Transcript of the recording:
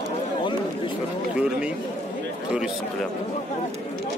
44 400 so'm qilyapti.